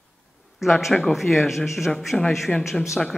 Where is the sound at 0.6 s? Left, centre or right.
Centre.